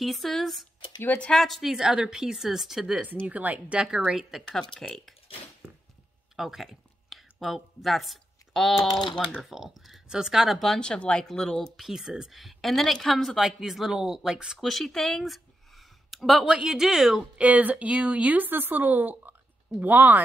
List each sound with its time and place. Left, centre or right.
0.0 s a woman's voice: centre
1.0 s speech: left
1.3 s a woman's voice: centre
3.3 s a woman's voice: right
3.8 s a woman's voice: centre
4.5 s speech: centre
6.3 s a woman's voice: centre
10.8 s speech: left
11.4 s speech: centre
11.7 s a woman's voice: centre
13.4 s a woman's voice: centre
14.6 s a woman's voice: centre
17.2 s speech: right